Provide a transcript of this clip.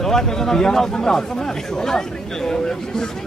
Я вас питав.